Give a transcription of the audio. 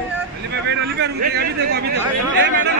अली भाई, वेट, अली भाई, रुकिए, अभी देखो, अभी देखो। ए मैडम।